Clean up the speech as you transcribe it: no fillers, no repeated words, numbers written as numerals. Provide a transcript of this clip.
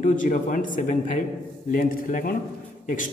0.75 length ଥିଲା କ'ଣ? X.